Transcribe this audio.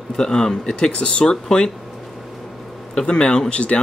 It takes the sort point of the mount, which is down.